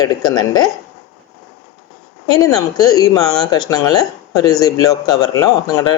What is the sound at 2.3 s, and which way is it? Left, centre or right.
Speech, centre.